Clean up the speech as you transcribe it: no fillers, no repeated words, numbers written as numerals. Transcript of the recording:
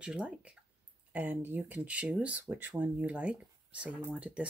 You like. And you can choose which one you like. Say you wanted this.